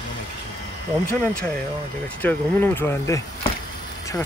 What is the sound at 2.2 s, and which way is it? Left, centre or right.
Speech, centre.